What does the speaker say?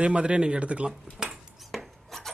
அதே மாதிரியே நீங்கள் எடுத்துக்கலாம்.